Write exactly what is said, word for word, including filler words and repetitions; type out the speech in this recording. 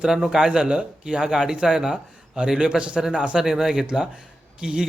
मित्रांनो, काय झालं की ह्या गाडीचा आहे ना, रेल्वे प्रशासनाने असा निर्णय घेतला की ही.